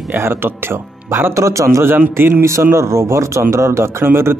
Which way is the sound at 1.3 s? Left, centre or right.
Right.